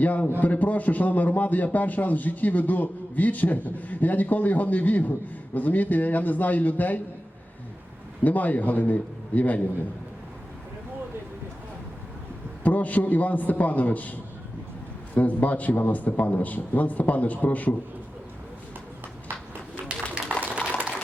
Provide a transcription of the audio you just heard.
Я перепрошую, шановна громада, я перший раз в житті веду віче, я ніколи його не вів. Розумієте, я не знаю людей. Немає Галини Євгенівни. Прошу, Іван Степанович. Десь бачу Івана Степановича. Іван Степанович, прошу.